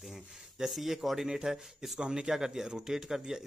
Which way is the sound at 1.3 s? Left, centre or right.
Right.